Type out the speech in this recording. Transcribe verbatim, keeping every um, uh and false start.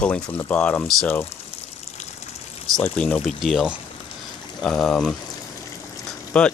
Pulling from the bottom, so it's likely no big deal. Um, but